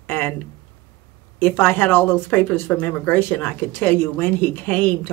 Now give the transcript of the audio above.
And if I had all those papers from immigration, I could tell you when he came to